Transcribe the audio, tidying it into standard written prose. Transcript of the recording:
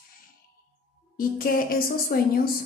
Y que esos sueños